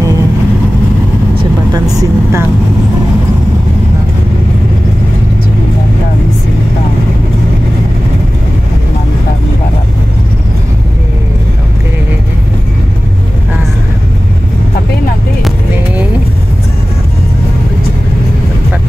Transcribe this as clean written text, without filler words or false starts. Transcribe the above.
Jembatan Sintang. Jembatan Sintang, Kalimantan Barat. Oke. Tapi nanti ini tempat.